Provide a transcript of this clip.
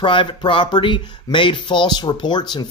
Private property, made false reports and